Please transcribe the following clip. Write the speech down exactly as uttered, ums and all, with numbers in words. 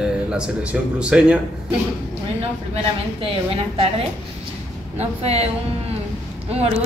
La selección cruceña. Bueno, primeramente, buenas tardes. No fue un, un orgullo.